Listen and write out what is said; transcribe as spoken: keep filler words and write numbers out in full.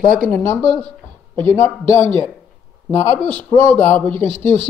Plug in the numbers, but you're not done yet. Now I will scroll down, but you can still see.